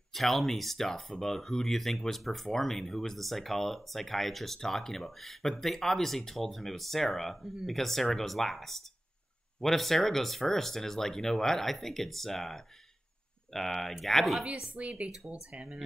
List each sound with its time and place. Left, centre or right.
0.1 s speech: centre
14.4 s speech: right